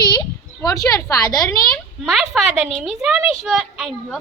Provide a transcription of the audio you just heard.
What's your father name? My father name is Rameshwar and your